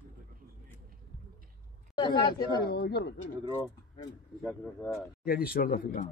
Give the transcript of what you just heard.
Και όλα τα φύλλα.